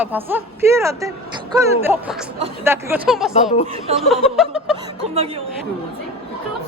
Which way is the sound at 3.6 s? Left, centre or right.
Right.